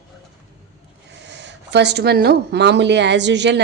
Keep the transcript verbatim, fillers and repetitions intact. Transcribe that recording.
First one ಮಾಮೂಲಿ, as usual.